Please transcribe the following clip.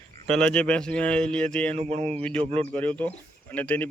પહેલાં જે ભેંસ વિયાયેલી હતી એનું પણ હું વીડિયો અપલોડ કર્યો હતો અને તેની.